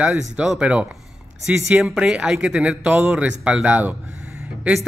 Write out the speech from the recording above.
Y todo, pero sí siempre hay que tener todo respaldado.